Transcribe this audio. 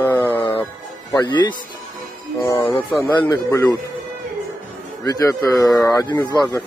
Поесть национальных блюд. Ведь это один из важных